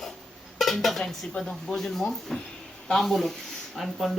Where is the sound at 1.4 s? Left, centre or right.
Centre.